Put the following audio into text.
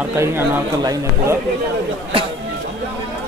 का ही अनार का लाइन है पूरा।